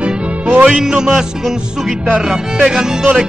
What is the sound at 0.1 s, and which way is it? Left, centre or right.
Music, right.